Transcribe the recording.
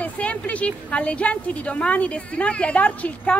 Semplici alle genti di domani destinate a darci il cambio.